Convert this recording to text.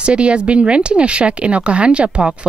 Said he has been renting a shack in Okahandja Park for